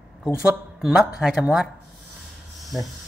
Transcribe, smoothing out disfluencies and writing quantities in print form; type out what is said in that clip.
Công suất max 200W. Đây.